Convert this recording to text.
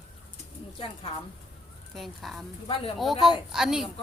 แจ้งขาม แกงขาม อยู่บ้านเรือน โอ้เขาอันนี้